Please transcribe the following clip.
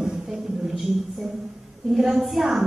Confetti Dolcezze, ringraziamo.